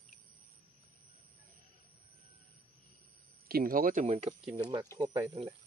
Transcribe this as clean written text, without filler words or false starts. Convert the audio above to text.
กลิ่นเขาก็จะเหมือนกับกลิ่นน้ำหมักทั่วไปนั่นแหละ